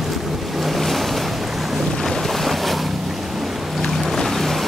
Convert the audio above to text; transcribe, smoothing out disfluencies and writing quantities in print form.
(no speech)